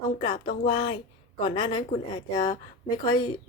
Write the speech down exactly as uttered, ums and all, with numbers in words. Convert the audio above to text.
ต้องกราบต้องไหว้ ก่อนหน้านั้นคุณอาจจะไม่ค่อย